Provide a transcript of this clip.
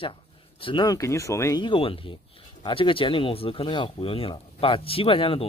下，只能给你说明一个问题啊，这个鉴定公司可能要忽悠你了，把几块钱的东。